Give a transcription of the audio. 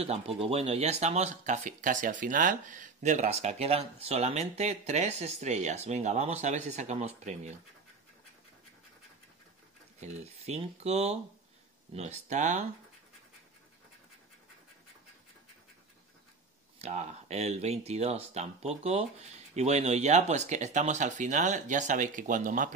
Tampoco. Bueno, ya estamos casi, casi al final del rasca. Quedan solamente 3 estrellas. Venga, vamos a ver si sacamos premio. El 5 no está. Ah, el 22 tampoco. Y bueno, ya pues que estamos al final. Ya sabéis que cuando más